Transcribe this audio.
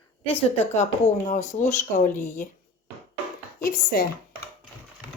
Десь отака повна ось ложка олії. І все.